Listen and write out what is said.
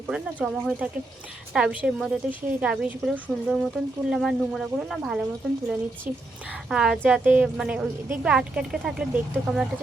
পড়ে না জমা হয়ে থাকে রাবিশের মধ্যে। তো সেই রাবিশগুলো সুন্দর মতন তুললাম আর নোংরাগুলো না ভালো মতন তুলে নিচ্ছি, আর যাতে মানে ওই দেখবে আটকে আটকে থাকলে দেখতে কেমন একটা।